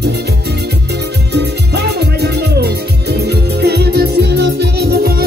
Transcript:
Vamos bailando. En el cielo tengo.